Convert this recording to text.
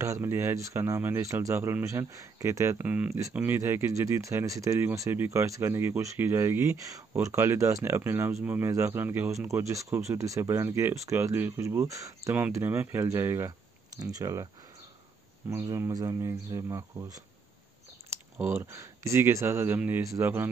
हाथ में लिया है जिसका नाम है नेशनल ज़ाफ़रान मिशन के तहत। इस उम्मीद है कि जदीद साइंसी तरीक़ों से भी काश्त करने की कोशिश की जाएगी। और कालिदास ने अपने नज़्मों में ज़ाफ़रान के हुस्न को जिस खूबसूरती से बयान किया, उसकी असली खुशबू तमाम दुनिया में फैल जाएगा इंशाअल्लाह। मज़ामीन से माख़ूज़। और इसी के साथ साथ हमने इस ज़ाफ़रान।